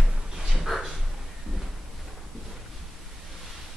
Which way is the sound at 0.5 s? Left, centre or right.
Centre.